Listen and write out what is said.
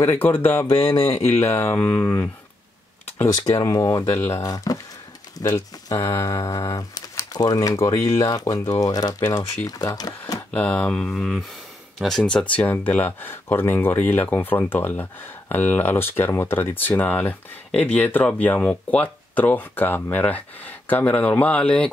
Ricorda bene lo schermo del Corning Gorilla quando era appena uscita, la sensazione della Corning Gorilla confronto allo schermo tradizionale. E dietro abbiamo quattro camere: camera normale,